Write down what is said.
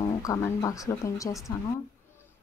Comment బాక్స్లో pin చేస్తాను.